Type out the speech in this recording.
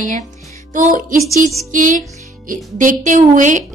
हैं। तो इस चीज़ के देखते हुए।